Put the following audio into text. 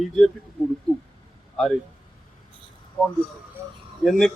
ബിജെപിക്ക് കൊടുത്തു. ആര്? കോൺഗ്രസ്. എന്ന്.